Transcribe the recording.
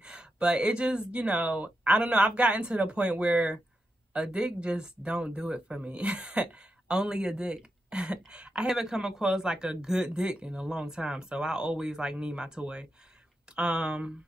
But it just, you know, I don't know. I've gotten to the point where a dick just don't do it for me. Only a dick. I haven't come across like a good dick in a long time. So I always like need my toy.